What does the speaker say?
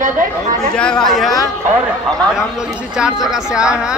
और विजय भाई है, हम लोग इसी चार जगह से आए हैं।